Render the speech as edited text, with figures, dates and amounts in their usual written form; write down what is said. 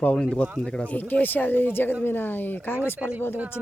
Problem ఎందుకు వస్తుంది ఇక్కడ ఈ అసలు? కేసీఆర్, ఈ జగత్ మీద ఈ కాంగ్రెస్ ప్రభుత్వం వచ్చింది.